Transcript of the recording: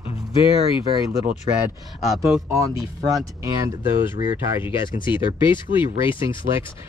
Very, very little tread, both on the front and those rear tires. You guys can see they're basically racing slicks.